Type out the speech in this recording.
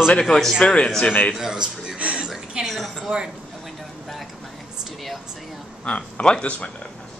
Political experience you need. That was pretty amazing. I can't even afford a window in the back of my studio, so yeah. Oh, I like this window.